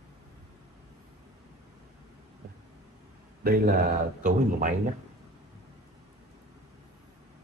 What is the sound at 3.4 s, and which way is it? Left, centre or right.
Speech, right.